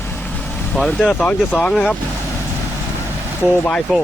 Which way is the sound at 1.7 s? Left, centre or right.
Centre.